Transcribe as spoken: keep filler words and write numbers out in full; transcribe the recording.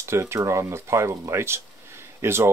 To turn on the pilot lights is all.